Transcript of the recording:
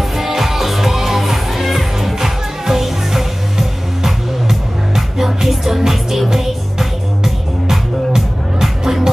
Let's dance. Wait. No, please don't make me wait. When